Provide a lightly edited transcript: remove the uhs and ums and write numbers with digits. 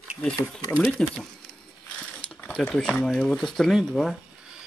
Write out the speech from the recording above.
Здесь вот омлетница. Это точно знаю. А вот остальные два.